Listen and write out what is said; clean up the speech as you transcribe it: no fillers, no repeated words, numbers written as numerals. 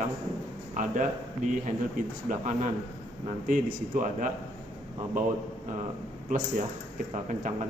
Ada di handle pintu sebelah kanan. Nanti di situ ada baut plus ya, kita kencangkan.